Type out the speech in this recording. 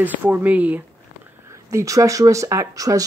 Is for me. The treacherous